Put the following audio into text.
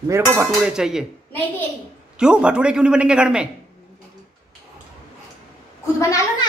मेरे को भटूरे चाहिए। नहीं दे रही। क्यों भटूरे क्यों नहीं बनेंगे घर में? खुद बना लो ना।